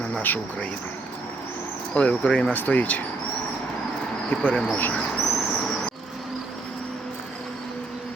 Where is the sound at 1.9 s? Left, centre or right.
Centre.